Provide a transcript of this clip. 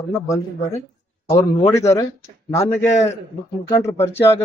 ಬಂದಿದ್ದಾರೆ, ಅವ್ರು ನೋಡಿದ್ದಾರೆ. ನನಗೆ ಮುಖಂಡರ ಪರಿಚಯ.